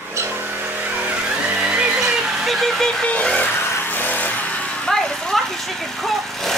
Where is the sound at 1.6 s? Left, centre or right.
Centre.